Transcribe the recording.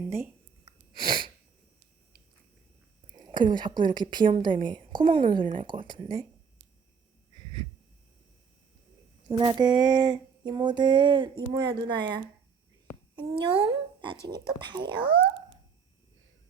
그리고 자꾸 이렇게 비염 때문에 코 먹는 소리 날 것 같은데. 누나들, 이모들, 이모야 누나야. 안녕. 나중에 또 봐요.